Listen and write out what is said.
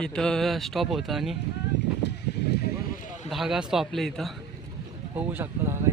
इथं स्टॉप होता आणि धागा असतो आपल्या इथं, बघू शकता धागा.